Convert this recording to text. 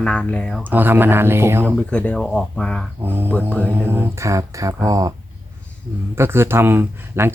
นานแล้วครับ อ๋อทำมานานแล้ว ผมยังไม่เคยได้เอาออกมา อ๋อ เปิดเผยเลย ครับครับพ่อก็คือทำหลัง